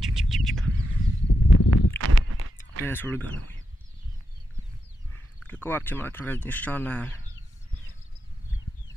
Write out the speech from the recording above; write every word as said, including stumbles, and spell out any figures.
Cip, cip, cip, cip. Ten jest ulubiony mój. Tylko łapcie ma trochę zniszczone, ale...